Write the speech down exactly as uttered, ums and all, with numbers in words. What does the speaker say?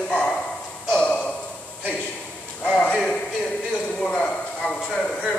Art of patience. Uh, here, here, here's the one I, I was trying to hurry.